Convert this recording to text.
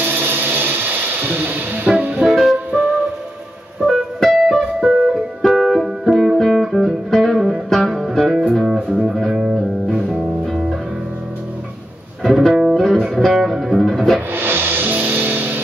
(no speech)